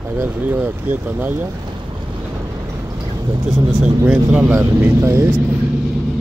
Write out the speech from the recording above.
Ahí va el río de aquí de Tonaya. Y aquí es donde se encuentra la ermita esta.